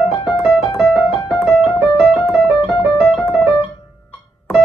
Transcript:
(no speech)